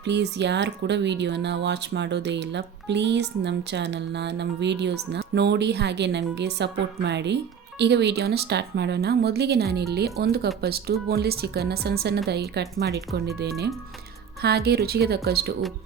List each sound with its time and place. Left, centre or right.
0.0 s speech: right